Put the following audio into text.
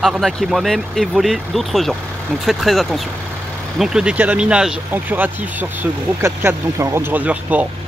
Arnaquer moi-même et voler d'autres gens. Donc faites très attention. Donc le décalaminage en curatif sur ce gros 4x4, donc un Range Rover Sport.